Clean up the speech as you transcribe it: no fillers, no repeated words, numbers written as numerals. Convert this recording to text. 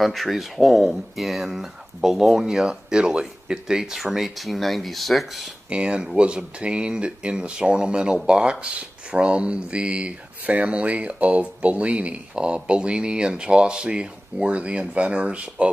Country's home in Bologna, Italy. It dates from 1896 and was obtained in this ornamental box from the family of Bellini. Bellini and Tossi were the inventors of